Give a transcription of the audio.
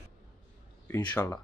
Inšallah.